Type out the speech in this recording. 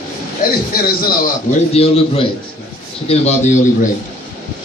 Elle est restée là-bas. Where is the holy bread? Talking about the holy bread.